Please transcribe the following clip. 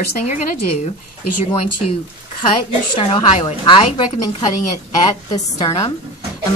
First thing you're going to do is you're going to cut your sternohyoid. I recommend cutting it at the sternum.